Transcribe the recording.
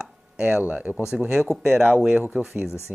ela. Eu consigo recuperar o erro que eu fiz, assim.